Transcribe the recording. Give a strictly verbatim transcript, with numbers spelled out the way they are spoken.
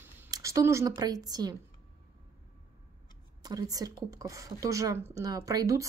Что нужно пройти? Рыцарь кубков. Тоже пройдут.